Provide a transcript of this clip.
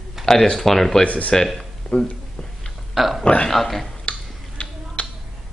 I just wanted a place to sit. Oh, okay.